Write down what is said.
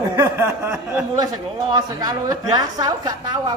Wong mulai sing los, sing anu biasa aku gak tahu.